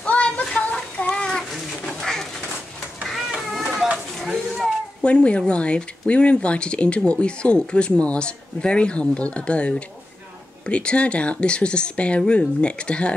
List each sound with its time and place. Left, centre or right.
0.0 s a sound: left
0.6 s child singing: left
1.5 s bird: centre
3.1 s cat: centre
4.3 s a sound: centre
5.0 s speech: centre